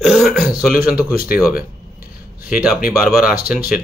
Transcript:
Solution তো খুঁজতেই হবে। সেটা আপনি বারবার আসছেন।